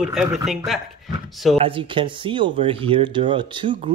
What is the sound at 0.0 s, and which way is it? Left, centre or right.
Speech, centre.